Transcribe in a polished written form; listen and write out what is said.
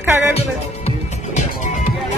Cargo Village.